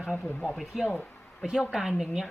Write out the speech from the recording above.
ครับผมออกไปเที่ยวไปเที่ยวกันอย่างเงี้ย